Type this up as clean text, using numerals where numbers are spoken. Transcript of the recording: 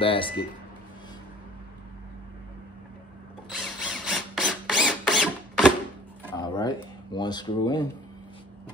Basket. All right, one screw in.